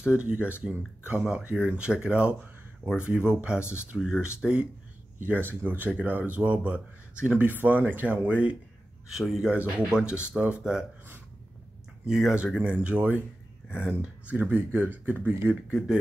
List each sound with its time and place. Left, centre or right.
0.0 s speech: centre
3.5 s speech: left
3.8 s speech: centre
5.2 s speech: right
9.1 s speech: centre
9.5 s speech: centre
12.1 s speech: centre
12.6 s speech: centre